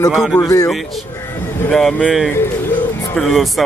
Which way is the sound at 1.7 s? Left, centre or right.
Centre.